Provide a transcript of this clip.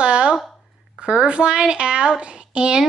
Curved line out, in.